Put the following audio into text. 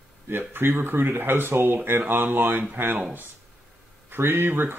Yeah, pre-recruited household and online panels. Pre-recruited.